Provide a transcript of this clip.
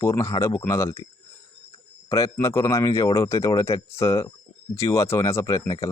पूर्ण हाडं बुकना झाली. प्रयत्न करून आम्ही जेवढं होतं तेवढं त्याचं जीव वाचवण्याचा प्रयत्न केला.